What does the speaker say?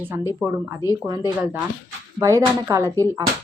சண்டை போடும் அதே குழந்தைகள்தான் வயதான காலத்தில்.